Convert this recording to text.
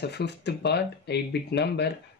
The fifth part 8-bit number.